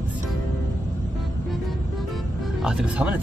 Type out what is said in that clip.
ですよ。あ、てかサムネ。